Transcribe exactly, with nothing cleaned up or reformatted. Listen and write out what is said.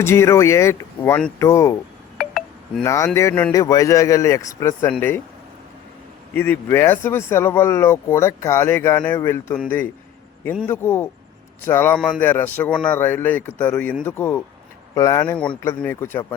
Zero eight one two Nanded నుండి వైజాగ్ వెళ్ళే express అండి. ఇది వేసవి సెలవుల్లో కూడా ఖాళీగానే వెళ్తుంది. ఎందుకు చాలామంది రష్గా ఉన్న రైల్లో ఎక్కుతారు? ఎందుకు ప్లానింగ్ ఉండట్లేదు మీకు చెప్పండి.